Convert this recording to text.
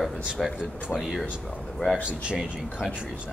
Have inspected 20 years ago. That we're actually changing countries now.